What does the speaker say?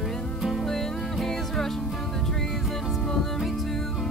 In the wind, he's rushing through the trees and it's pulling me too.